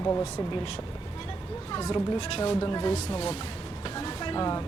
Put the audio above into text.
Сподобалося більше. Зроблю ще один висновок.